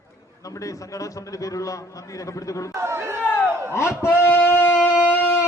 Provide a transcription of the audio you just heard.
നമ്മുടെ സംഘടനാ സമിതിയുടെ പേരുള്ള നന്ദി രേഖപ്പെടുത്തിക്കൊള്ളുന്നു. ആർപ്പോ!